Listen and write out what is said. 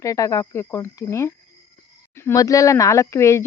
ಸಪ್ರೇಟಾಗಿ ಹಾಕಿಕೊಳ್ತೀನಿ. ಮೊದಲೆಲ್ಲ 4 ಕೆಜಿ.